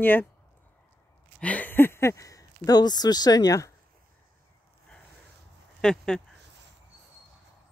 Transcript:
Nie. Do usłyszenia.